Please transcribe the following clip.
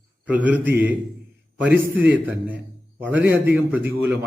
പ്രകൃതിയെ, പരിസ്ഥിതിയെ തന്നെ വളരെയധികം പ്രതികൂലമായി.